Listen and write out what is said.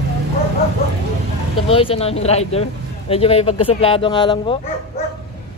Ito po isa naming rider. Medyo may pagkasuplado nga lang po.